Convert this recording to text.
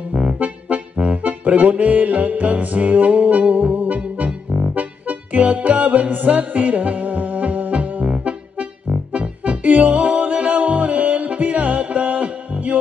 Pregoné la canción que acaba en sátira. Yo del amor el pirata, yo.